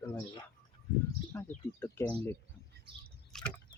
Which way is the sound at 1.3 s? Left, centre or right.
Centre.